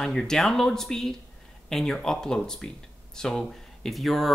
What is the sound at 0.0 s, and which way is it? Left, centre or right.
Speech, centre.